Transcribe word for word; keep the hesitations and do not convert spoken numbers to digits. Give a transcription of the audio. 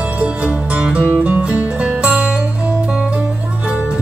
(no speech)